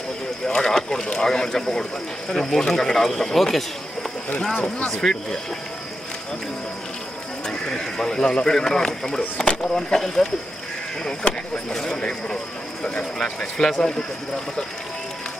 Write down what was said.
ఆగకూడదు, ఆగమని చెప్పకూడదు. అక్కడ ఆగుతాం. Okay sir. Speed తమ్ముడు. Flash.